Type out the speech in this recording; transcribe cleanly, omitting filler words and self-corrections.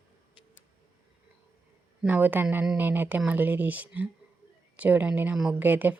నవ్వుతాడని నేనైతే మళ్ళీ తీసిన. చూడండి, నా ముగ్గు అయితే.